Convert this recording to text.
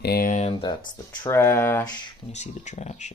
And that's the trash. Can you see the trash?